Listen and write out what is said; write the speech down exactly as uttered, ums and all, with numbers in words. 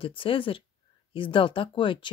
Цезарь издал такой отчаянный.